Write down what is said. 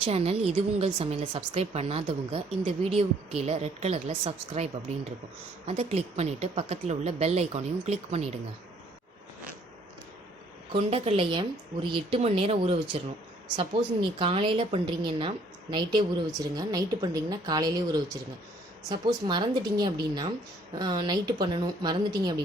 Channel இது உங்கள் சமையலை சப்ஸ்கிரைப் பண்ணாதவங்க இந்த வீடியோவுக்கு கீழே ரெட் கலரில் சப்ஸ்கிரைப் அப்படின்னு இருக்கும். அதை கிளிக் பண்ணிவிட்டு பக்கத்தில் உள்ள பெல் ஐக்கானையும் கிளிக் பண்ணிவிடுங்க. கொண்டக்கடலையை ஒரு 8 மணி நேரம் ஊற வச்சிடணும். சப்போஸ் நீங்கள் காலையில் பண்ணுறீங்கன்னா நைட்டே ஊற வச்சுருங்க. நைட்டு பண்ணுறீங்கன்னா காலையிலே ஊற வச்சுருங்க. சப்போஸ் மறந்துட்டீங்க அப்படின்னா, நைட்டு பண்ணணும் மறந்துட்டீங்க.